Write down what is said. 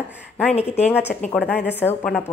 நான் இன்றைக்கி தேங்காய் சட்னி கூட தான் இதை சர்வ் பண்ண போகிறேன்.